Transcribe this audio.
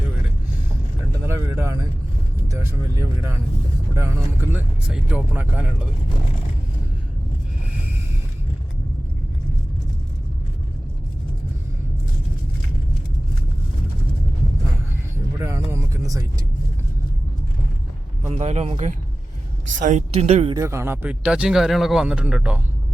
വീട് രണ്ട് നില വീടാണ്, അത്യാവശ്യം വലിയ വീടാണ്. ഇവിടെയാണ് നമുക്കിന്ന് സൈറ്റ് ഓപ്പൺ ആക്കാനുള്ളത്. ഇവിടെയാണ് നമുക്കിന്ന് സൈറ്റ്. എന്തായാലും നമുക്ക് സൈറ്റിന്റെ വീഡിയോ കാണാം. അപ്പോൾ ഇറ്റാച്ചിയും കാര്യങ്ങളൊക്കെ വന്നിട്ടുണ്ട് കേട്ടോ.